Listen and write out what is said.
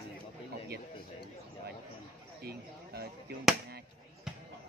Hột vịt và chiên chương 12.